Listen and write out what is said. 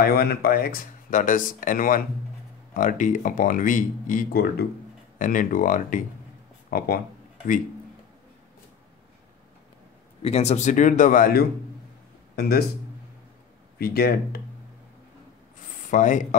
Pi1 and pi x, that is N1 RT upon V equal to N into RT upon V. We can substitute the value in this. We get phi.